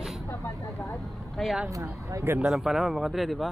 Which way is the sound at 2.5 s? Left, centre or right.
Centre.